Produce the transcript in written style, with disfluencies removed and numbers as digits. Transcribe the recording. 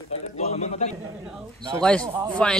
So guys.